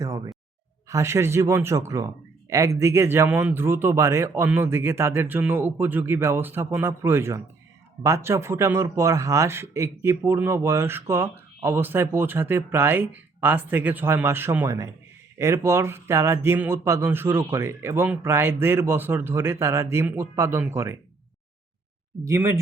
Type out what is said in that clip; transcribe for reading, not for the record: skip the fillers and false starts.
হবে। হাঁসের জীবনচক্র একদিকে যেমন দ্রুত বাড়ে, অন্যদিকে তাদের জন্য উপযোগী ব্যবস্থাপনা প্রয়োজন। বাচ্চা ফোটানোর পর হাঁস একটি পূর্ণবয়স্ক অবস্থায় পৌঁছাতে প্রায় 5 থেকে 6 মাস সময় নেয়। এরপর তারা ডিম উৎপাদন শুরু করে এবং প্রায় 1.5 বছর ধরে তারা ডিম উৎপাদন করে। ডিমের।